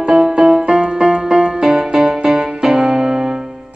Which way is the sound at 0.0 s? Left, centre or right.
Centre.